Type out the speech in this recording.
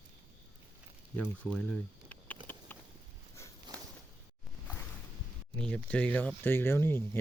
ยังสวยเลย นี่ครับเจออีกแล้วครับเจออีกแล้วนี่